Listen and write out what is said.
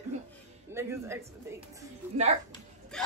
Niggas ask for dates. Nerd.